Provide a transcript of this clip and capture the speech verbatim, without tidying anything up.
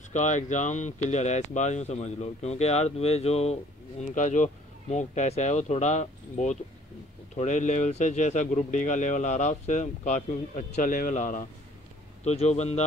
उसका exam clear है इस बार, यूँ समझ लो। क्योंकि यार वे जो उनका जो मॉक टेस्ट है वो थोड़ा बहुत थोड़े लेवल से, जैसा ग्रुप डी का लेवल आ रहा उससे काफ़ी अच्छा लेवल आ रहा। तो जो बंदा।